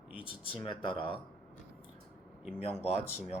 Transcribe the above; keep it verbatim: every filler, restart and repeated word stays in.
이 지침에 따라 인명과 지명.